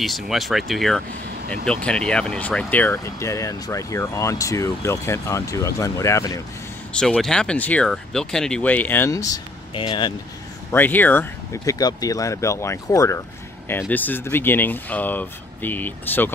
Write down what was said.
East and west right through here, and Bill Kennedy Avenue is right there. It dead ends right here onto Glenwood Avenue. So what happens here, Bill Kennedy Way ends, and right here we pick up the Atlanta Beltline corridor, and this is the beginning of the so-called